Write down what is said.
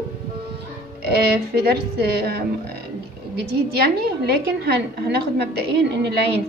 في درس جديد يعني، لكن هناخد مبدئيا ان العين.